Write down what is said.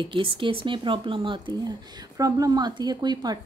किस केस में प्रॉब्लम आती है? प्रॉब्लम आती है कोई पार्टनर।